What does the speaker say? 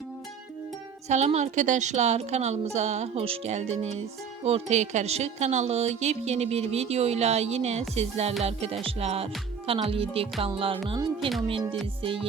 Selam arkadaşlar, kanalımıza hoş geldiniz. Ortaya Karışık kanalı yepyeni bir videoyla yine sizlerle arkadaşlar. Kanal 7 ekranlarının fenomen dizisi.